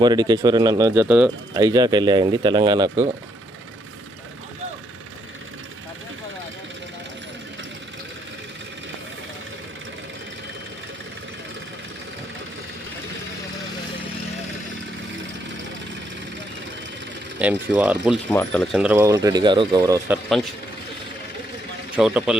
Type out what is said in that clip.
రెడ్డి కేశవరెడ్డి అన్న జత ఐజాక్ వెళ్ళాయింది తెలంగాణకు. ఎంసీఆర్ బుల్స్ మార్తల చంద్రబాబు రెడ్డి గారు, గౌరవ సర్పంచ్ చౌటపల్లి.